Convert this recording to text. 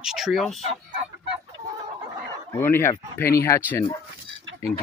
Trios. We only have penny hatch and